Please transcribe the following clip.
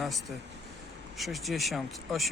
68.